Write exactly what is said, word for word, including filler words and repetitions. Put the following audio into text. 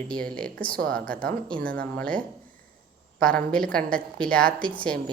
വീഡിയോയിലേക്ക് സ്വാഗതം. ഇന്ന് നമ്മൾ പറമ്പിൽ കണ്ട പിലാത്തി ചേമ്പിന്റെ.